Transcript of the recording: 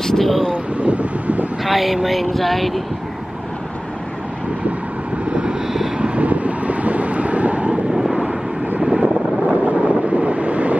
Still high in my anxiety.